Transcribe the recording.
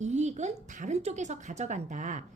이익은 다른 쪽에서 가져간다.